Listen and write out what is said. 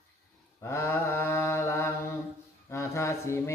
balaṃ. Adāsi